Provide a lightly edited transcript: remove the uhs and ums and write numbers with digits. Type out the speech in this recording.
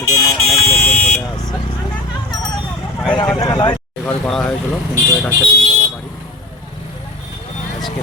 জন্য অনেক লোকজন চলে আসছে বাইরে থেকে। ঘর করা হয়েছিল, কিন্তু এটা হচ্ছে তিনতলা বাড়ি। আজকে।